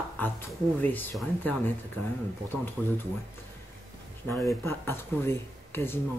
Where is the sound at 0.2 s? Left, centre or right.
Centre.